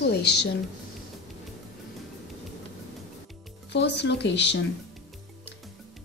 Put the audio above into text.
Situation. False location.